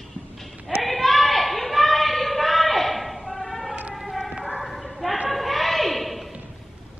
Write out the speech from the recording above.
There, you got it! You got it! You got it! That's okay!